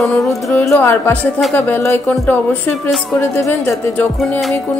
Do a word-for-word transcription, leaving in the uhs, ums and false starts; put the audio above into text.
অনুরোধ রইল। আর পাশে থাকা বেল আইকনটা অবশ্যই প্রেস করে দেবেন, যাতে যখনই আমি কোনো